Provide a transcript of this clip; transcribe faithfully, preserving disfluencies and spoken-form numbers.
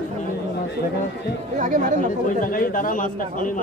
ওই জায়গায় দাঁড়া মাছটা।